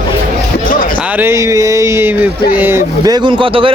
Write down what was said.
আর এই এই এই বেগুন কত করে?